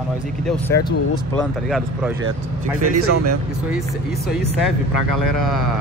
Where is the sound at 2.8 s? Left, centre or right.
Right.